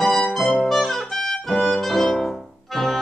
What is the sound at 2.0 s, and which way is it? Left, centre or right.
Music, centre.